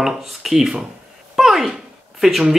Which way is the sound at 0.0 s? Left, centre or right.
Centre.